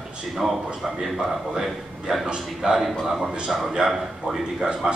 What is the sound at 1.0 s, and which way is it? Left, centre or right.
A man's voice, centre.